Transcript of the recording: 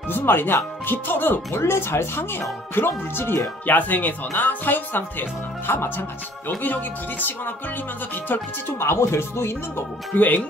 무슨 말이냐? 깃털은 원래 잘 상해요. 그런 물질이에요. 야생에서나 사육 상태에서나 다 마찬가지. 여기저기 부딪히거나 끌리면서 깃털 끝이 좀 마모될 수도 있는 거고. 그리고.